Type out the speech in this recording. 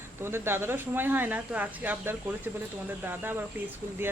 তোমাদের দাদারও সময় হয় না, তো আজকে আবদার করেছে বলে তোমাদের দাদা আবার ওকে স্কুল দিয়ে।